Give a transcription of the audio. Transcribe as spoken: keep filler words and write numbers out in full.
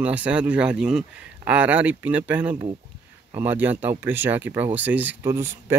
Na Serra do Jardim um, Araripina, Pernambuco. Vamos adiantar o preço já aqui para vocês, todos.